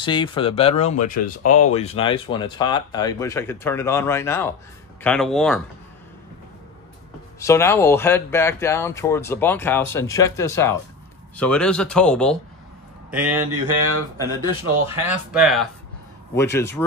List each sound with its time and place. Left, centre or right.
0.0 s speech: centre
7.3 s speech: centre
13.5 s a sound: right
14.2 s speech: centre
15.0 s speech: centre